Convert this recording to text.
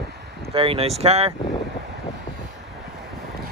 Very nice car.